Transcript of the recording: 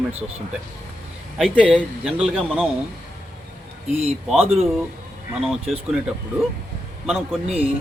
వస్తుంటాయి. అయితే జనరల్గా మనం ఈ పాదులు మనం చేసుకునేటప్పుడు మనం కొన్ని